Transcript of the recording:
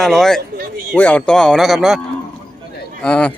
500คุยเอาต่อเอานะครับเนาะ